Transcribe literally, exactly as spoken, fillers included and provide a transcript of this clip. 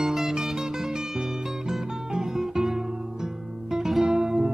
(no speech)